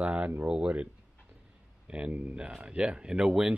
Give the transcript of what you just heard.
Side and roll with it. And yeah, and no wind.